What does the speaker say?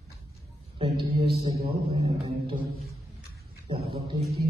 20 years ago when I went to the Abakaliki.